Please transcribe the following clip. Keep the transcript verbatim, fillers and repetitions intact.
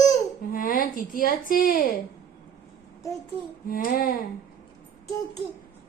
হ্যাঁ, চিঠি আছে। হ্যাঁ।